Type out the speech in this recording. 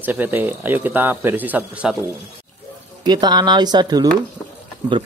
CVT. Ayo kita beresi satu persatu. Kita analisa dulu.